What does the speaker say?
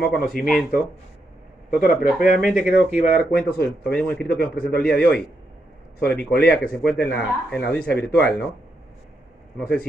Conocimiento. Doctora, pero previamente creo que iba a dar cuenta sobre un escrito que nos presentó el día de hoy, sobre mi colega que se encuentra en la audiencia virtual, ¿no? No sé si.